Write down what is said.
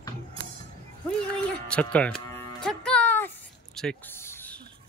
छक्का है। छक्का। 6।